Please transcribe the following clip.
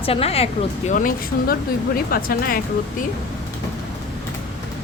আনা 1 রত্তি, অনেক সুন্দর, 2 ভরি 5 আনা 1 রত্তি।